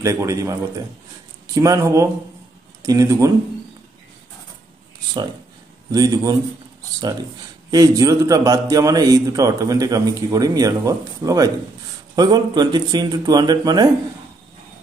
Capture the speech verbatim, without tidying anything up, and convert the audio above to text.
কৰি দিম আগতে। কিমান হ'ব? তিনি দুগুণ ছয়, দুই দুগুণ চাৰি। এই জিৰ' দুটা বাদ দিয়া মানে এই দুটা অট'মেটিক আমি কি কৰিম? ইয়াৰ লগত লগাই দিম। হৈ গ'ল। Twenty three into two hundred মানে।